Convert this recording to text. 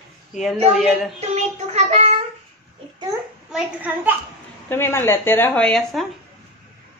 Yellow, yellow. তুমি এইটো খাবা, এইটো মই এইটো খাম দে। তুমি ইমান লেতেৰা হৈ আছা।